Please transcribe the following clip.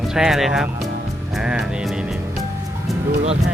แท้เลยครับ นี่นี่นี่ ดูรถให้